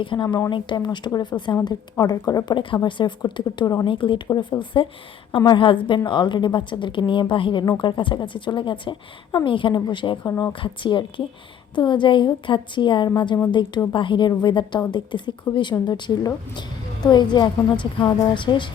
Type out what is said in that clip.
এখানে আমরা অনেক টাইম নষ্ট করে ফেলছি। আমাদের অর্ডার করার পরে খাবার সার্ভ করতে করতে ওরা অনেক লেট করে ফেলছে। আমার হাজব্যান্ড অলরেডি বাচ্চাদেরকে নিয়ে বাহিরে নৌকার কাছাকাছি চলে গেছে। আমি এখানে বসে এখনও খাচ্ছি আর কি। তো যাই হোক, খাচ্ছি আর মাঝে মধ্যে একটু বাহিরের ওয়েদারটাও দেখতেছি, খুবই সুন্দর ছিল। তো এই যে এখন হচ্ছে খাওয়া দাওয়া শেষ।